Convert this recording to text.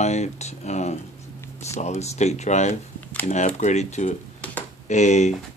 Solid state drive, and I upgraded to a